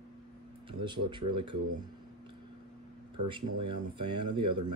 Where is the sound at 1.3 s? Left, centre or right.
Right.